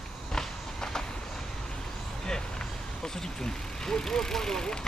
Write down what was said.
오케이. 더 수집 중. 뭐 하는 거라고?